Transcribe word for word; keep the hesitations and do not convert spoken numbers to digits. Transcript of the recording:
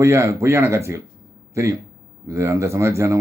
பொய்யா பொய்யான காட்சிகள் தெரியும். இது அந்த சமயத்தை சேர்ந்தவங்க.